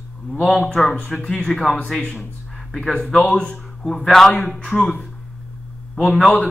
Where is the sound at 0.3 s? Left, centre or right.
Centre.